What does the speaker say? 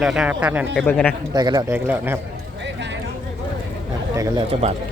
แล้วนะครับท่านนั้นไปเบิ่งกันนะได้กันแล้วได้กันแล้วนะครับ ได้กันแล้วเจ้าบาท